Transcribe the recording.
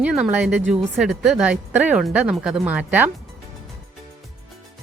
നമ്മളതിന്റെ juice എടുത്ത് ഇതാ ഇത്രയുണ്ട്, നമുക്കത് മാറ്റാം.